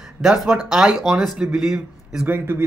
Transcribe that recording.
That's what I honestly believe is going to be.